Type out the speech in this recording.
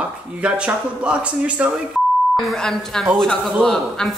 You got chocolate blocks in your stomach? I'm chocolate block. I'm